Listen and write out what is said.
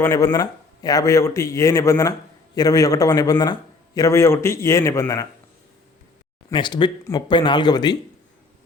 నిబంధన, 51A నిబంధన, 21వ నిబంధన, 21A నిబంధన. Next bit 34వది.